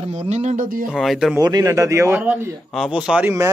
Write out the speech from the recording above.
मोरनी ने अंडा दिया। हाँ, इधर मोरनी ने अंडा दिया हुआ है। हाँ, वो सारी मैं।